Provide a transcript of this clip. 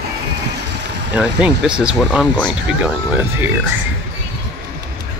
And I think this is what I'm going to be going with here.